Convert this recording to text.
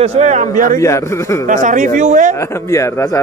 Suwe ambyar iki. Ambyar. Rasah review we. Biar rasa.